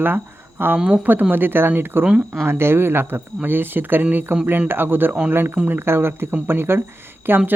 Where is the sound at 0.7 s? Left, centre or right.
Right.